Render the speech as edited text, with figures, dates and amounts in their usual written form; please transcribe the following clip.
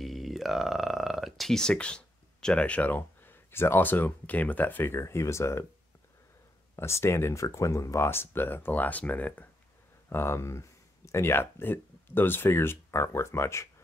T6 Jedi Shuttle, because that also came with that figure. He was a stand-in for Quinlan Vos at the last minute. And yeah, those figures aren't worth much.